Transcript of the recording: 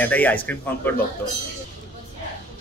आता ही आईस्क्रीम खाऊन पण बघतो.